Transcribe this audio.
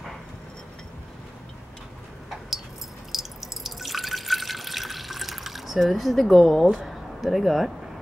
So this is the gold that I got.